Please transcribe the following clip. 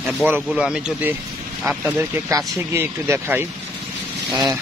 বড়গুলো আমি যদি আপনাদেরকে কাছে গিয়ে একটু দেখাই।